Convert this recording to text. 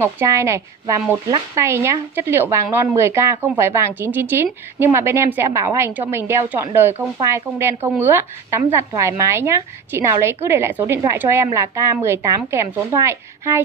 Ngọc trai này và một lắc tay nhá, chất liệu vàng non 10K, không phải vàng 999, nhưng mà bên em sẽ bảo hành cho mình đeo trọn đời, không phai, không đen, không ngứa, tắm giặt thoải mái nhá. Chị nào lấy cứ để lại số điện thoại cho em là K18 kèm số điện thoại.